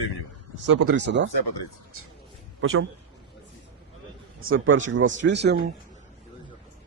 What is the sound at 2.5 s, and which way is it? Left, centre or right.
Speech, right.